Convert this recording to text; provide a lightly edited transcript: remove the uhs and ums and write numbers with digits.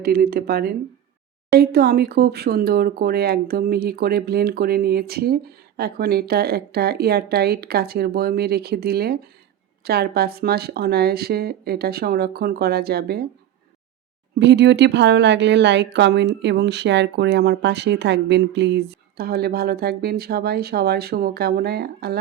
নিতে পারেন। এই তো আমি খুব সুন্দর করে একদম মিহি করে ব্লেন্ড করে নিয়েছি। এখন এটা একটা এয়ারটাইট কাচের বয়মে রেখে দিলে 4-5 মাস অনায়াসে এটা সংরক্ষণ করা যাবে। ভিডিওটি ভালো লাগলে লাইক, কমেন্ট এবং শেয়ার করে আমার পাশেই থাকবেন প্লিজ। তাহলে ভালো থাকবেন সবাই, সবার শুভকামনায়। আল্লাহ।